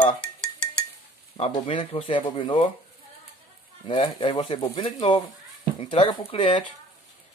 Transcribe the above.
Na bobina que você rebobinou, né? E aí você bobina de novo, entrega pro cliente.